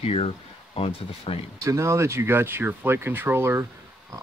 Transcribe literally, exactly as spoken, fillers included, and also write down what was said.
Here onto the frame. So now that you got your flight controller uh,